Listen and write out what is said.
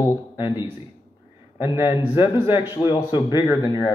And easy. And then Zebb is actually also bigger than your